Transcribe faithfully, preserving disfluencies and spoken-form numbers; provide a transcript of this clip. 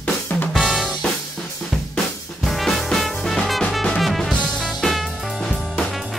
(no speech)